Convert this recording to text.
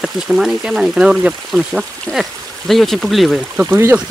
Птичка маленькая-маленькая, на уровне он еще. Эх, да не очень пугливые. Только увидел.